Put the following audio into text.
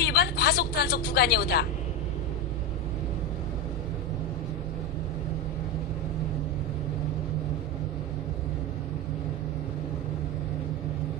위반 과속 단속 구간이오다.